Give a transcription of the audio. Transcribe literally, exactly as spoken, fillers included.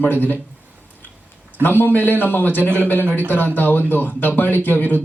ಮಾಡಿದ್ದೀನಿ. ನಮ್ಮ ಮೇಲೆ, ನಮ್ಮ ಜನಗಳ ಮೇಲೆ ನಡೀತಾರಂತಹ ಒಂದು ದಬ್ಬಾಳಿಕೆಯ ವಿರುದ್ಧ.